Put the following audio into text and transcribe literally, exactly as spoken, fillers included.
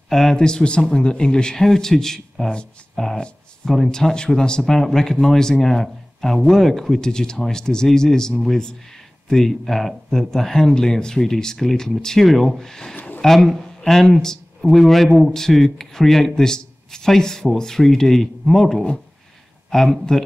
Uh, this was something that English Heritage uh, uh, got in touch with us about, recognising our, our work with digitised diseases and with the, uh, the, the handling of three D skeletal material. Um, and we were able to create this faithful three D model um, that